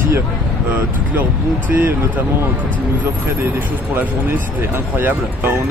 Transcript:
Toute leur bonté, notamment quand ils nous offraient des choses pour la journée, c'était incroyable. On